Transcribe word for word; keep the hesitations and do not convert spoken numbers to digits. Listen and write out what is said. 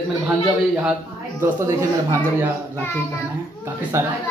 मेरे भांजा भी यहाँ दोस्तों देखिए, मेरे भांजा भी यहाँ राखी पहना है काफी सारा।